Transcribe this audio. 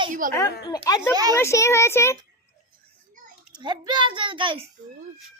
একদম পুরো সেই হয়েছে। Happy guys.